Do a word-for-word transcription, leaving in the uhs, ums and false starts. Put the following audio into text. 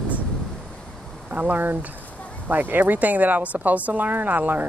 I learned like everything that I was supposed to learn, I learned.